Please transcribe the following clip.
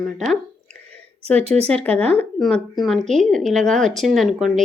అనమాట. సో చూసారు కదా, మనకి ఇలాగా వచ్చిందనుకోండి.